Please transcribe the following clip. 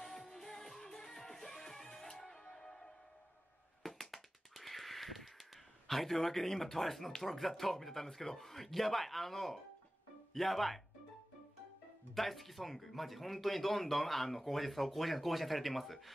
はい、というわけで今 TWICE の Talk the Talk 見てたんですけど、やばい、やばい。大好きソング。マジ、本当にどんどん、更新されています。